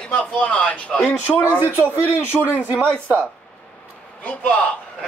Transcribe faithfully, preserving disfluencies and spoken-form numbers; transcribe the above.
Immer vorne einsteigen. Entschuldigen Sie zu viel, entschuldigen Sie, Meister. Super.